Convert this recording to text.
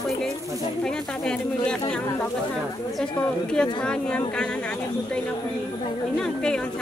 पहिले होइन, तपाईँहरू मिडिया पनि आउनुभएको छ, यसको के छ नियम कानुन हामी बुझ्दैनौँ पनि होइन, त्यही अनुसार।